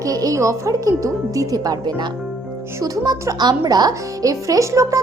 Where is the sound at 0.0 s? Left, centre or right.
Right.